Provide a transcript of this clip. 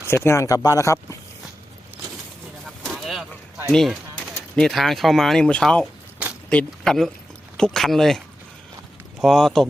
เสร็จงานกลับบ้านแล้วครับ นี่ทางเข้ามานี่เมื่อเช้า ติดกันทุกคันเลย พอตก